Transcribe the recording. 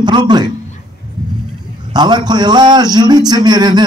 Problem. Ali ako je laž i licemjerje.